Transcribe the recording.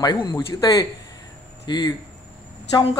Máy hụt mùi chữ T. Thì trong